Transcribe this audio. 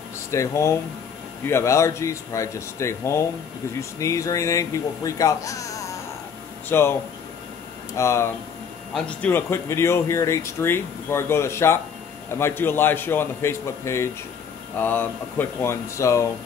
Stay home. If you have allergies, probably just stay home because you sneeze or anything, people freak out. So, I'm just doing a quick video here at H3 before I go to the shop. I might do a live show on the Facebook page, a quick one. So.